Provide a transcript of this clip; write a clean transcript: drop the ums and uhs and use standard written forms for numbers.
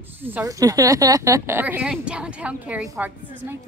Certain of it. We're here in downtown Cary Park. This is my